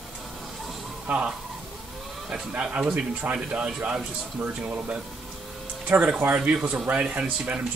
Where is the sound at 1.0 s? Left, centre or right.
Right.